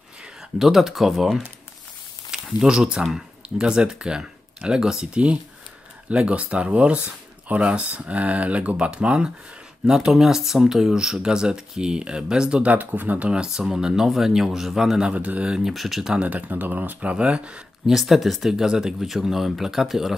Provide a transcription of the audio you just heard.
Dodatkowo dorzucam gazetkę Lego City, Lego Star Wars oraz Lego Batman. Natomiast są to już gazetki bez dodatków, natomiast są one nowe, nieużywane, nawet nieprzeczytane tak na dobrą sprawę. Niestety z tych gazetek wyciągnąłem plakaty oraz